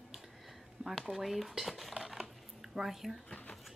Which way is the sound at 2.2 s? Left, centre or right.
Centre.